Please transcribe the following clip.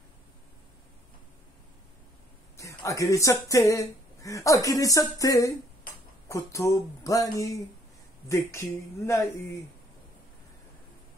呆れちゃって、呆れちゃって、言葉にできない。